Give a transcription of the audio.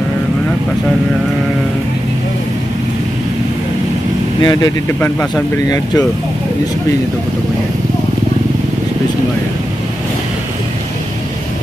Mana pasar? Ini ada di depan pasar Beringharjo. Ini sepi ini toko-tokonya. Sepi semua ya.